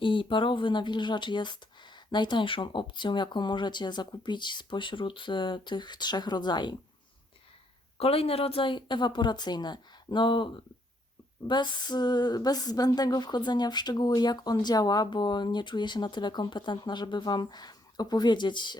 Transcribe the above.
I parowy nawilżacz jest najtańszą opcją, jaką możecie zakupić spośród tych trzech rodzajów. Kolejny rodzaj ewaporacyjny. No, bez zbędnego wchodzenia w szczegóły, jak on działa, bo nie czuję się na tyle kompetentna, żeby Wam opowiedzieć.